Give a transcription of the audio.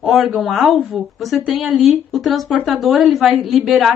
órgão-alvo, você tem ali o transportador, ele vai liberar